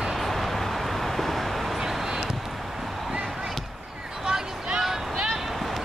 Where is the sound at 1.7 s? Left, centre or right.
Centre.